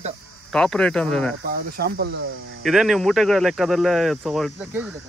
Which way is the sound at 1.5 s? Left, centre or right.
Right.